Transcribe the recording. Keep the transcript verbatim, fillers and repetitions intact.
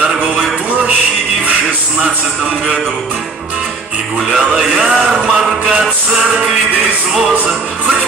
Торговой площади в шестнадцатом году. И гуляла ярмарка от церкви до извоза, хоть.